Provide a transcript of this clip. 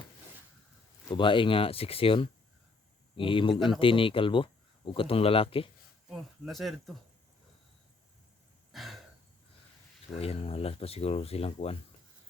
Babae nga seksyon. Giimog inti ni Kalbo ug katong lalaki. Oh, nasa dito. So ayan, mga last pa siguro silang kuan.